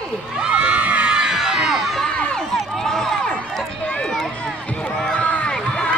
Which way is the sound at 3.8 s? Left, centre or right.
Left.